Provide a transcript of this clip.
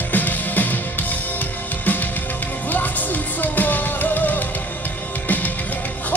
The black sheets of water.